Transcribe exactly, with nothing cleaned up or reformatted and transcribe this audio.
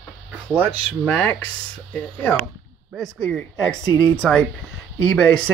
Clutch Max, you know, basically your X T D type eBay.